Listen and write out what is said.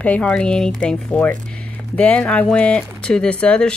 Pay hardly anything for it. Then I went to this other